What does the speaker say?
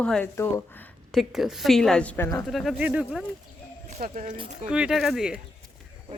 হয়তো ঠিক ফিল আসবে না। কত টাকা দিয়ে ঢুকলাম? 20 টাকা দিয়ে।